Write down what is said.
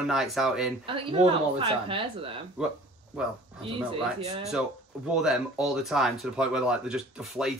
Nights out in. I think you've about wore them all the time. five pairs of them. Well, I don't know, right? Yeah. So wore them all the time to the point where like they're just deflated.